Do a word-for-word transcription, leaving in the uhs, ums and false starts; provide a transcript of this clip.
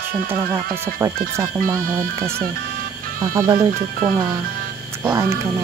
Talaga ako supportive sa akong manghod kasi makabalo jud ko nga kuan ka na.